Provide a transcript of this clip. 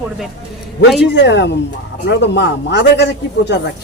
করবেন। বলছি যে আপনারা তো মাদের কাছে কি প্রচার রাখছেন?